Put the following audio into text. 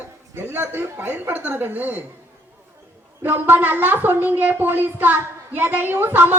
எல்லாத்தையும் பயன்படுத்தணும் கண்ணு. ரொம்ப நல்லா சொன்னீங்க போலீஸ்கார். எதையும் சம.